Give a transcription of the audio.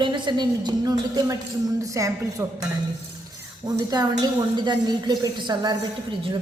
అయినా సరే నేను జిన్ను వండితే మట్టుకు ముందు శాంపిల్ చూస్తానండి. వండుతామండి, వండి దాన్ని నీటిలో పెట్టి చల్లారబెట్టి ఫ్రిడ్జ్లో.